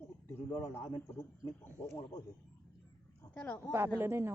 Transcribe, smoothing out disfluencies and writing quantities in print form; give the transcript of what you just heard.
ถือล้อล้าแม่นปลาดุกแม่นปลาโค้งแล้วบ่เหรอ ถ้าเรา ปลาไปเลยได้